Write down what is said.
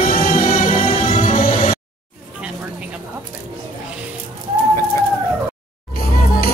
Ken working a puppet.